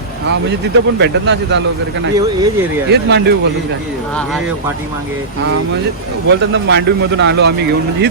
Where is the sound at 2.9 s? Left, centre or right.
Right.